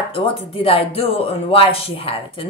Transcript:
What did I do and why she have it?